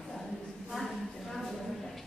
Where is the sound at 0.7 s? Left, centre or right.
Centre.